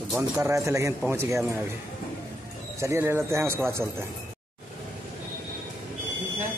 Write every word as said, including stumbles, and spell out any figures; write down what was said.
तो बंद कर रहे थे लेकिन पहुंच गया मैं अभी। चलिए ले लेते हैं, उसके बाद चलते हैं।